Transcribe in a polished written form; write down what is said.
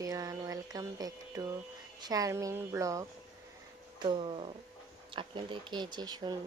Everyone, welcome back to Sharmin blog. তো আপনাদেরকে এই যে সুন্দর।